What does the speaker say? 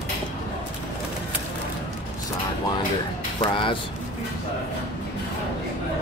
Sidewinder fries.